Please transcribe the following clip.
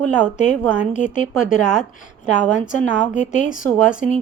लावते, वाण घेते पदरात, रावांचं नाव घेते सुवासिनी.